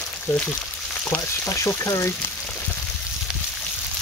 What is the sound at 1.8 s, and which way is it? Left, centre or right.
Speech, left.